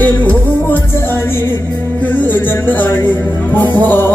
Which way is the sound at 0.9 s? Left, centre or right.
Left.